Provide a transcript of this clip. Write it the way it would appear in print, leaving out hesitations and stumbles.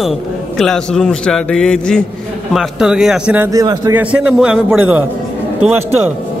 Class room start ହେଇଯାଇଛି। Master କେହି ଆସିନାହାନ୍ତି। ମାଷ୍ଟର କେହି ଆସିବେ ନା ଆମେ ପଢ଼େଇଦେବା? ତୁ ମାଷ୍ଟର।